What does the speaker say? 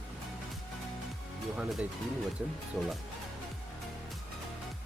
योहान अध्याय 3 वचन 16।